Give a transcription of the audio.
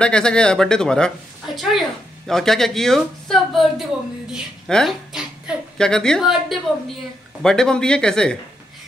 कैसा गया बर्थडे तुम्हारा? अच्छा गया। और क्या क्या किए हो? सब बर्थडे बम दे दिए। हैं? क्या कर दिए? बर्थडे बम दिए। बर्थडे बम दिए कैसे?